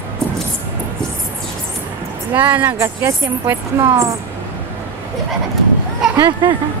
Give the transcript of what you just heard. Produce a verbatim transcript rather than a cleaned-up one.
Wala na, gasgas yung puwet mo.